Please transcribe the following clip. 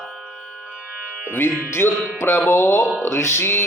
வித்யுத் பிரபோ ரிஷி.